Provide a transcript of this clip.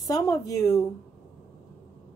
Some of you